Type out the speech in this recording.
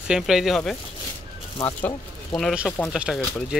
Same প্রাইসই হবে, মাত্র 1550 টাকা করে। যে।